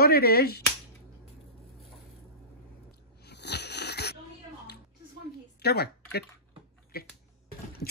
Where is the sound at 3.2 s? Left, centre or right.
Left.